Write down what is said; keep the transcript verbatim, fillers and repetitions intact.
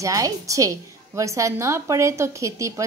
જાય છે. વરસાદ ન પડે તો ખેતી પર.